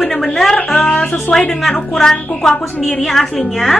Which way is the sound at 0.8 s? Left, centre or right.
Left.